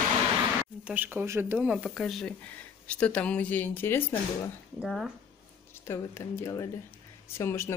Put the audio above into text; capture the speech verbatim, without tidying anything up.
Наташка уже дома, покажи. Что там в музее интересно было? Да. Что вы там делали? Все можно.